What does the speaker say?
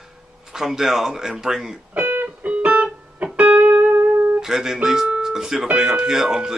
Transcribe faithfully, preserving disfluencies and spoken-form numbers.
Come down and bring, okay, then these, instead of being up here on the